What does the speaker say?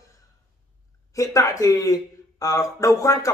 Hiện tại thì đầu khoan cọc.